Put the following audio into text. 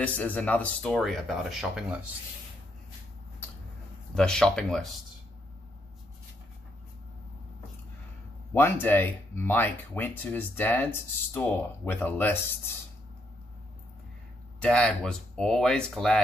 This is another story about a shopping list. The shopping list. One day, Mike went to his dad's store with a list. Dad was always glad.